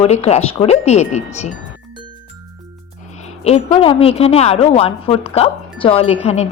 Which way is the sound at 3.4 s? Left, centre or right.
Left.